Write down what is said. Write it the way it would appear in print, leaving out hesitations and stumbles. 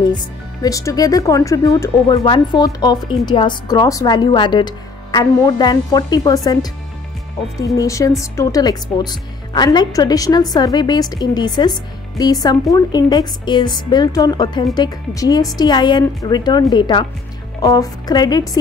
Which together contribute over one-fourth of India's gross value added and more than 40% of the nation's total exports. Unlike traditional survey-based indices, the Sampurn Index is built on authentic GSTINs return data of credit.